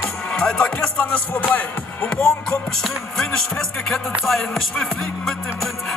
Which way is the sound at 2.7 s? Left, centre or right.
Centre.